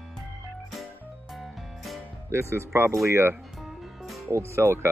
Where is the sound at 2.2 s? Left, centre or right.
Right.